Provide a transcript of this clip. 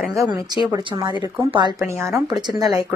உங்களுக்கு நிச்சயம் பிடிச்ச மாதிரி இருக்கும் பால் பணியாரம். பிடிச்சிருந்தா லைக்.